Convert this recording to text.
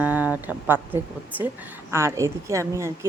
পাত্রে করছে। আর এদিকে আমি আর কি।